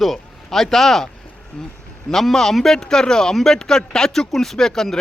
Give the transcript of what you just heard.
ಆಯಿತಾ? ನಮ್ಮ ಅಂಬೇಡ್ಕರ್ ಸ್ಟ್ಯಾಚು ಕುಣಿಸ್ಬೇಕಂದ್ರೆ.